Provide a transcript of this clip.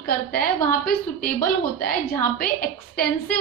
करता है, वहां पे सुटेबल होता है जहां पे एक्सटेंसिव।